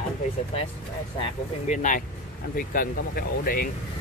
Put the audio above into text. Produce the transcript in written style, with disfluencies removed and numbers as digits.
Anh Phi sẽ test cái sạc của viên pin này. Anh Phi cần có một cái ổ điện.